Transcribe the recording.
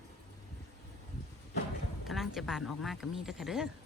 กำลังจะบานออกมาก็มีเด้อค่ะเด้อ